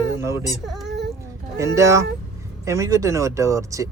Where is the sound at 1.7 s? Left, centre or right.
Centre.